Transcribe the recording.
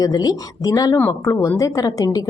ದಿನಾಲೂ ಮಕ್ಕಳು ಒಂದೇ ಥರ ತಿಂಡಿ.